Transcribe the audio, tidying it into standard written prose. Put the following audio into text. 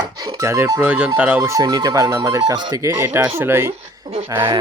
যাদের প্রয়োজন তারা অবশ্যই নিতে পারেন আমাদের কাছ থেকে। এটা আসলে।